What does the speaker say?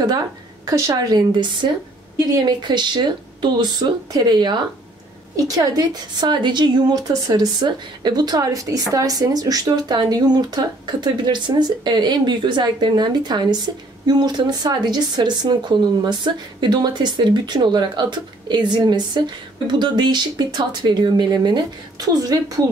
Kadar kaşar rendesi, 1 yemek kaşığı dolusu tereyağı, 2 adet sadece yumurta sarısı. Bu tarifte isterseniz 3-4 tane de yumurta katabilirsiniz. En büyük özelliklerinden bir tanesi yumurtanın sadece sarısının konulması ve domatesleri bütün olarak atıp ezilmesi. Bu da değişik bir tat veriyor melemene. Tuz ve pul.